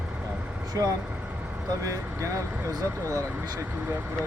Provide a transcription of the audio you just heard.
Şu an tabii genel özet olarak bir şekilde burayı.